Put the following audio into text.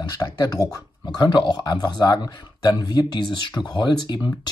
Dann steigt der Druck. Man könnte auch einfach sagen, dann wird dieses Stück Holz eben